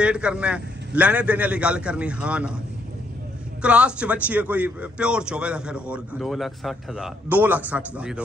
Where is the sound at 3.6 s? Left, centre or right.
Centre.